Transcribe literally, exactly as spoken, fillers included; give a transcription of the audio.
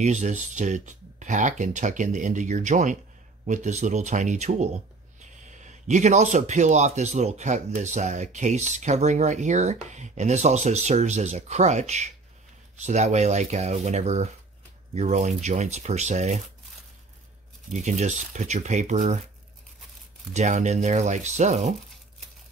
Use this to pack and tuck in the end of your joint with this little tiny tool. You can also peel off this little cut, this uh, case covering right here, and this also serves as a crutch. So that way, like uh, whenever you're rolling joints per se, you can just put your paper down in there like so.